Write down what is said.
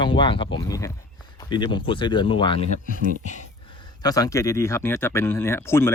ช่องว่างครับผมนี่ฮะ ดินที่ผมขุดไส้เดือนเมื่อวานนี้ครับนี่ ถ้าสังเกตดีๆครับนี่จะเป็นเนี่ยพุ่นมา